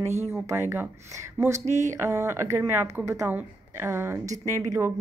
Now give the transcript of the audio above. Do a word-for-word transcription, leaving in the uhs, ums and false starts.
नहीं हो पाएगा। मोस्टली अगर मैं आपको बताऊं, जितने भी लोग।